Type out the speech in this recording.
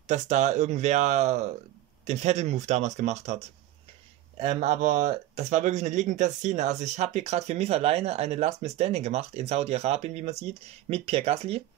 Dass da irgendwer den Vettel-Move damals gemacht hat. Aber das war wirklich eine legendäre Szene. Also ich habe hier gerade für mich alleine eine Last Man Standing gemacht in Saudi-Arabien, wie man sieht, mit Pierre Gasly.